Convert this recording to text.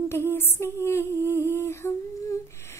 സ്നേഹം.